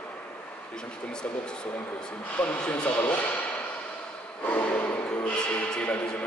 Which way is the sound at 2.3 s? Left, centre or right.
Left.